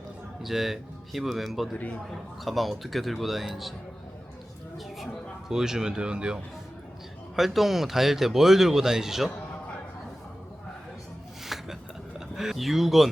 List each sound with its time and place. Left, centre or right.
0.4 s speech: centre
5.5 s speech: centre
7.3 s speech: centre
11.4 s a sound: centre
12.4 s speech: centre